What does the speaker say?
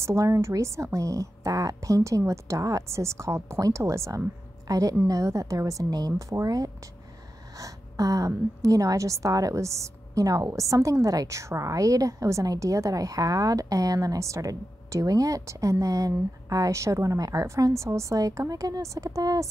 Learned recently that painting with dots is called pointillism. I didn't know that there was a name for it. You know, I just thought it was, you know, something that I tried. It was an idea that I had, and then I started doing it. And then I showed one of my art friends. I was like, oh my goodness, look at this.